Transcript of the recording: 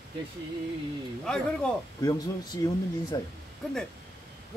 제시. 아 그리고 그 형수 시의원님 인사요. 근데.